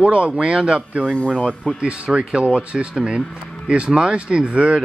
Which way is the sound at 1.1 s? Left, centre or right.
Left.